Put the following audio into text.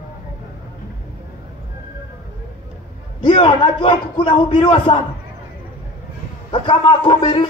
Ndio, najua huku kunahubiriwa sana, na kama hakuhubiriwa.